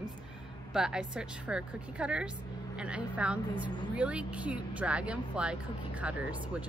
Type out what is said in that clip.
But I searched for cookie cutters and I found these really cute dragonfly cookie cutters, which